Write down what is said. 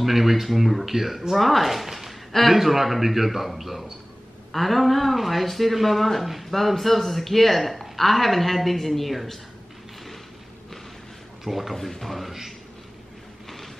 Mini Wheats when we were kids. Right. These are not going to be good by themselves. I don't know. I used to eat them by themselves as a kid. I haven't had these in years. I feel like I'm being punished.